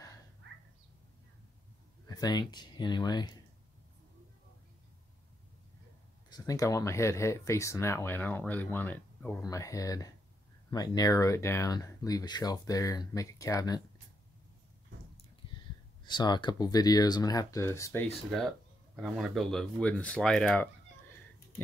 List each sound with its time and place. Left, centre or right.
2.0 s speech: centre
6.3 s speech: centre
16.0 s speech: centre